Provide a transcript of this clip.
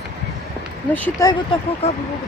Ну, считай, вот такой каблук.